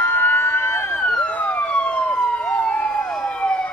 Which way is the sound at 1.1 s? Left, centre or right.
Left.